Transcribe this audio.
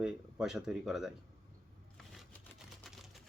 পয়সা তৈরি করা যায়।